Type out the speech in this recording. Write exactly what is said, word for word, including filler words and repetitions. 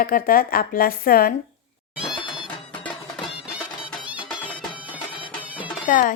करतात आपला सण. का.